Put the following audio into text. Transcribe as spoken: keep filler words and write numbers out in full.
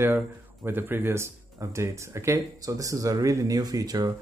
With the previous updates. Okay, so this is a really new feature.